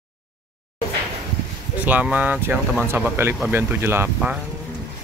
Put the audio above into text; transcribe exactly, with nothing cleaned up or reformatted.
Selamat siang teman sahabat Pelip Abian tujuh delapan.